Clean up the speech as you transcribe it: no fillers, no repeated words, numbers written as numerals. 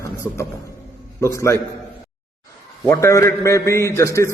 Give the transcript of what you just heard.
ಅನ್ಸುತ್ತಪ್ಪ. Looks like. Whatever it may be, justice.